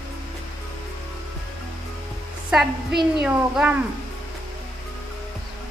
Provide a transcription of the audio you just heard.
సద్వినియోగం.